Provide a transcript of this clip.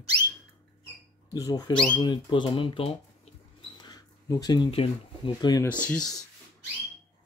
Ils ont fait leur journée de pause en même temps. Donc c'est nickel. Donc là il y en a 6.